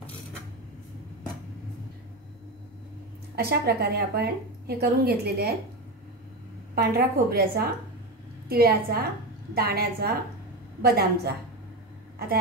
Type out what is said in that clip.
अशा प्रकारे आपण हे करून घेतलेले आहेत. पांढरा खोबऱ्याचा, तिळाचा, दाण्याचा, बदामचा. आता.